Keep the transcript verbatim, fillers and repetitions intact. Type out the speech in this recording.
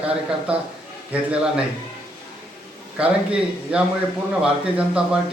कार्यकर्ता घेतलेला नाही, कारण की यामुळे पूर्ण भारतीय जनता पार्टी.